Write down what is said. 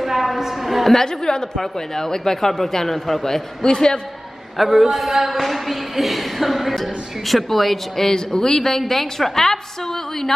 Imagine if we were on the parkway though. Like my car broke down on the parkway. At least we have a roof. Oh my god, we would be Triple H is leaving. Thanks for absolutely nothing.